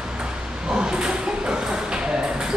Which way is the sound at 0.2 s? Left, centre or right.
Centre.